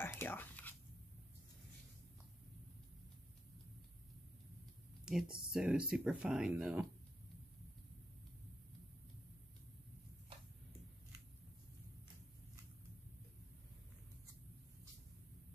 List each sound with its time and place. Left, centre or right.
0.0 s whispering: centre
5.0 s speech: centre